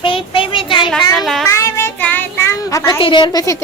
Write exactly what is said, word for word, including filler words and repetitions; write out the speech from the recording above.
ไปไปไปจ่ายตังค์ไปไปจ่ายตังค์ อ่ะไปตีเดินไปสิ。